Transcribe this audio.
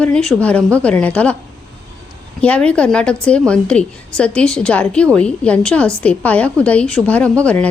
शुभारंभ करण्यात आला. यावेळी कर्नाटकचे मंत्री सतीश जारकीहोळी यांच्या हस्ते पायाखुदाई शुभारंभ करण्यात.